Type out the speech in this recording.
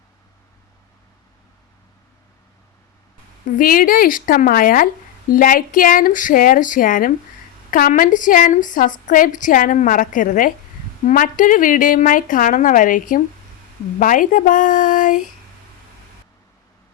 Video ഇഷ്ടമായാൽ like ചെയ്യാനും share ചെയ്യാനും കമൻറ്റ് ചെയ്യാനും സബ്സ്ക്രൈബ് ചെയ്യാനും മറക്കരുത്. മറ്റൊരു വീഡിയോയുമായി കാണുന്നവരേക്കും by the by.